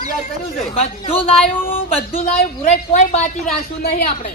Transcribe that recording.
તૈયાર કર્યું છે? બધું લાયું, બધું લાયું ભૂરે, કોઈ બાકી રાખ્યું નહીં આપણે.